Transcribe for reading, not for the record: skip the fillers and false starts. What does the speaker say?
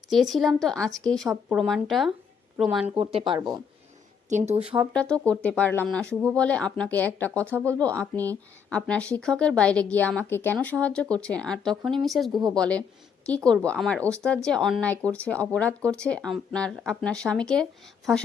চেয়েছিলাম তো আজকেই সব প্রমাণ করতে পারবো, কিন্তু সবটা তো করতে পারলাম না। শুভ বলে, আপনাকে একটা কথা বলবো, আপনি আপনার শিক্ষকের বাইরে গিয়ে আমাকে কেন সাহায্য করছেন? আর তখনই মিসেস গুহ বলে, কি করব, আমার ওস্তাদ যে অন্যায় করছে, অপরাধ করছে, আপনার স্বামীকে ফাঁসা।